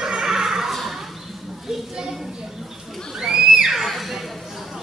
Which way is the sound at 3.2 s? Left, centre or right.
Centre.